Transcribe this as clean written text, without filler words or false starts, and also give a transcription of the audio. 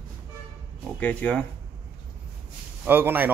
Ok chưa? Con này nó.